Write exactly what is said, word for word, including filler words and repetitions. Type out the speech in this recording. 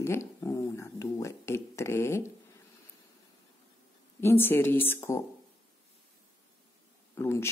Una, due e tre, inserisco l'uncinetto.